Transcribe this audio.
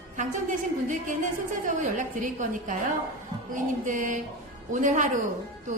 당첨되신 분들께는 순차적으로 연락드릴 거니까요. 고객님들 오늘 하루 또